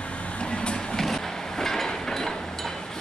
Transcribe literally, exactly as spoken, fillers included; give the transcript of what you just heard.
(no speech)